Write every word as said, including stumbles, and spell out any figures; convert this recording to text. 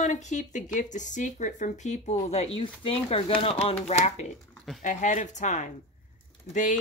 Want to keep the gift a secret from people that you think are gonna unwrap it ahead of time. They